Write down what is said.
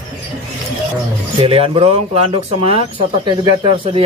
Pilihan burung pelanduk semak, stoknya juga tersedia.